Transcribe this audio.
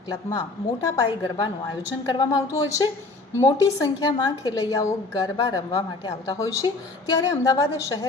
ક્લબમાં મોટા પાયે ગરબાનું આયોજન કરવામાં આવતું હોય છે. મોટી સંખ્યામાં ખેલૈયાઓ ગરબા રમવા માટે આવતા હોય છે, ત્યારે અમદાવાદ શહેર.